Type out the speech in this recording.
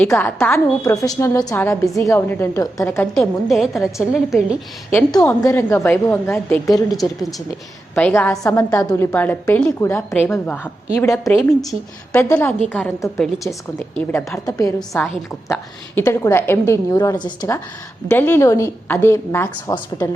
ఇక తాను ప్రొఫెషనల్లో చాలా బిజీగా ఉండడంతో తనకంటే ముందే తన చెల్లెలి పెళ్లి ఎంతో అంగరంగ వైభవంగా దగ్గరుండి జరిపించింది. పైగా సమంత ధూళిపాళ పెళ్లి కూడా ప్రేమ వివాహం. ఈవిడ ప్రేమించి పెద్దల అంగీకారంతో పెళ్లి చేసుకుంది. ఈవిడ భర్త పేరు సాహిల్ గుప్తా. ఇతడు కూడా ఎండి న్యూరాలజిస్ట్గా ఢిల్లీలోని అదే మ్యాక్స్ హాస్పిటల్లో.